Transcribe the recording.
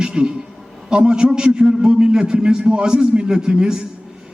Ama çok şükür bu milletimiz, bu aziz milletimiz.